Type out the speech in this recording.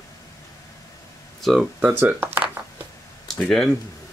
So that's it. Again,